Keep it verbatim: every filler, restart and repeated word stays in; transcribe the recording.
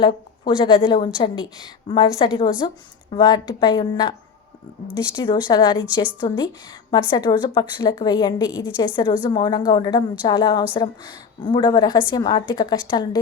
పూజ గదిలో ఉంచండి. మరుసటి రోజు వాటిపై ఉన్న దిష్టి దోషాలు హరించేస్తుంది. మరుసటి రోజు పక్షులకు వేయండి. ఇది చేసే రోజు మౌనంగా ఉండడం చాలా అవసరం. మూడవ రహస్యం, ఆర్థిక కష్టాల నుండి.